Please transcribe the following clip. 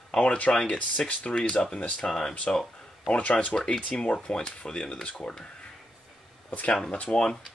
I want to try and get 6 threes up in this time. So I want to try and score 18 more points before the end of this quarter. Let's count them. That's 1.